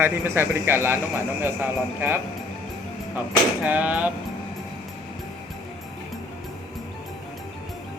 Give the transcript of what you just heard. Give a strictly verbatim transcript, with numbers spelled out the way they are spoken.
ที่มาใช้บริการร้านน้องหมาน้องแมวซาลอนครับ ขอบคุณครับ